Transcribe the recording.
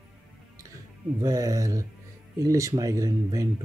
where English migrant went.